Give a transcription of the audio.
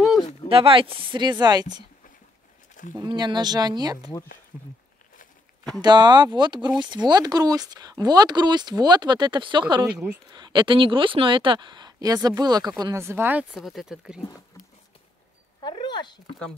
Давайте, срезайте. У меня ножа нет. Вот еще, смотри. Да, вот груздь, вот груздь, вот груздь, вот это все хорошо. Это не груздь. Это не груздь, но это... Я забыла, как он называется, вот этот гриб. Хороший. Там.